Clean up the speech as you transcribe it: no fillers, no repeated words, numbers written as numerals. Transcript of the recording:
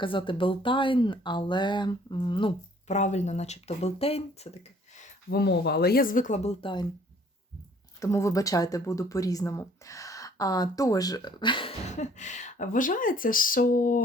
Казати Белтайн, але ну, правильно, начебто Белтейн, це таке вимова, але я звикла Белтайн, тому вибачайте, буду по-різному. Тож, вважається, що